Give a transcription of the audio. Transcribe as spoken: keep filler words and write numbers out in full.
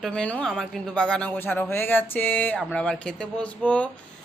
Menu আমার কিন্তু বাগানা গোছানো হয়ে গেছে, আমরা আবার খেতে বসবো।